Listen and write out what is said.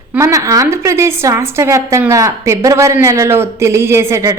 మన ఆంధ్రప్రదేశ్ రాష్ట్ర వ్యాప్తంగా ఫిబ్రవరి నెలలో తెలియజేసేటటువంటి.